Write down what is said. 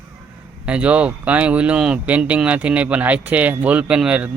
ને જો કંઈ ઓલું પેન્ટિંગમાંથી નહીં, પણ હાથે બોલ પેન.